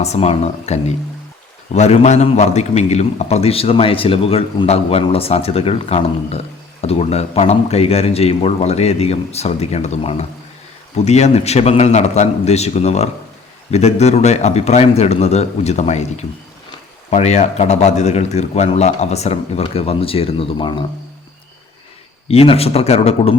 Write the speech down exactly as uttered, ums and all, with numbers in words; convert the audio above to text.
മാസമാണ് കന്നി. വരുമാനം വർദ്ധിക്കുമെങ്കിലും അപ്രതീക്ഷിതമായ ചിലവുകൾ ഉണ്ടാകുവാനുള്ള സാധ്യതകൾ കാണുന്നുണ്ട്. അതുകൊണ്ട് പണം കൈകാര്യം ചെയ്യുമ്പോൾ വളരെയധികം ശ്രദ്ധിക്കേണ്ടതുമാണ്. പുതിയ നിക്ഷേപങ്ങൾ നടത്താൻ ഉദ്ദേശിക്കുന്നവർ വിദഗ്ധരുടെ അഭിപ്രായം തേടുന്നത് ഉചിതമായിരിക്കും. പഴയ കടബാധ്യതകൾ തീർക്കുവാനുള്ള അവസരം ഇവർക്ക് വന്നു ചേരുന്നതുമാണ്. ഈ നക്ഷത്രക്കാരുടെ കുടുംബ.